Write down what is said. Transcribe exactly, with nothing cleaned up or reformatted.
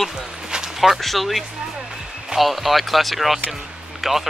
Partially, I, I like classic rock and goth.